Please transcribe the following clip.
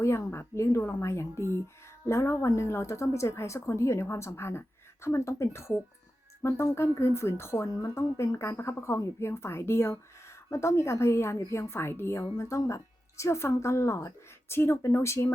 ยังแบบเลี้ยงดูเรามาอย่างดี แล้ววันหนึ่งเราจะต้องไปเจอใครสักคนที่อยู่ในความสัมพันธ์อะถ้ามันต้องเป็นทุกข์ มันต้องก้ำกลืนฝืนทน มันต้องเป็นการประคับประคองอยู่เพียงฝ่ายเดียว มันต้องมีการพยายามอยู่เพียงฝ่ายเดียว มันต้องแบบเชื่อฟังตลอด ชี้นกเป็นนกชี้